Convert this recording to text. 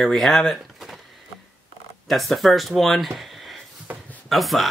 Here we have it. That's the first one of 5.